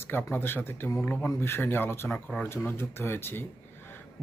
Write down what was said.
আজকে আপনাদের সাথে একটি মূল্যবান বিষয় নিয়ে আলোচনা করার জন্য যুক্ত হয়েছি।